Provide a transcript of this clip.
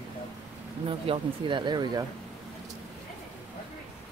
I don't know if y'all can see that. There we go.